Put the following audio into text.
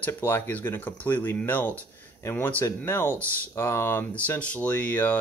Tiprlac is going to completely melt, and once it melts, essentially